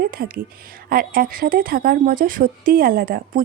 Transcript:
থাকি। আর একসাথে থাকার মজা সত্যিই আলাদা।